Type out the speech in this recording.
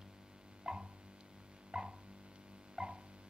(no speech)